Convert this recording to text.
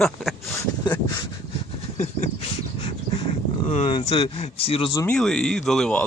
Це всі розуміли і доливали.